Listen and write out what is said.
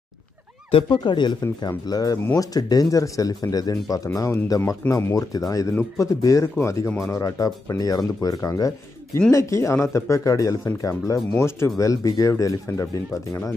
Theppakadu elephant கேம்பில் most dangerous elephant எதுன்னு பார்த்தோன்னா இந்த மக்னா மூர்த்தி தான். இது 30 பேருக்கும் அதிகமானவர் அட்டாக் பண்ணி இறந்து போயிருக்காங்க இன்னைக்கு. ஆனால் தெப்பக்காடு எலிஃபென்ட் கேம்பில் most well behaved elephant அப்படின்னு பார்த்தீங்கன்னா